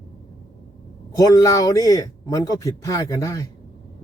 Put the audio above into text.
คนเรานี่มันก็ผิดพลาดกันได้